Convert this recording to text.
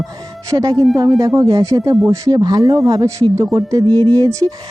সেটা কিন্তু আমি দেখো গ্যাসেতে বসিয়ে ভালোভাবে সিদ্ধ করতে দিয়ে দিয়েছি।